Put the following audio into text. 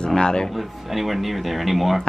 Matter. I don't live anywhere near there anymore.